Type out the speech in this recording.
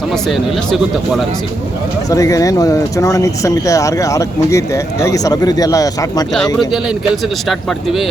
ಸಮಸ್ಯೆ ಏನಿಲ್ಲ, ಸಿಗುತ್ತೆ, ಕೋಲಾರಿಗೆ ಸಿಗುತ್ತೆ. ಸರ್, ಈಗ ಏನು ಚುನಾವಣಾ ನೀತಿ ಸಂಹಿತೆ 6ಕ್ಕೆ ಮುಗಿಯುತ್ತೆ. ಹೇಗೆ ಸರ್, ಅಭಿವೃದ್ಧಿ ಎಲ್ಲ ಸ್ಟಾರ್ಟ್ ಮಾಡ್ತಾರೆ? ಇಲ್ಲ, ಅಭಿವೃದ್ಧಿ ಎಲ್ಲ ಇನ್ನು ಕೆಲಸಗಳು ಸ್ಟಾರ್ಟ್ ಮಾಡ್ತೀವಿ.